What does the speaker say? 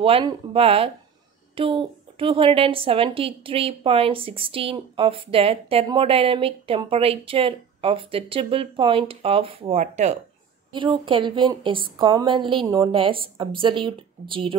1 bar 273.16 of the thermodynamic temperature of the triple point of water. 0 Kelvin is commonly known as absolute zero.